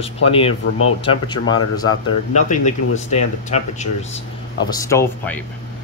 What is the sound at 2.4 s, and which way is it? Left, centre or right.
Speech, left.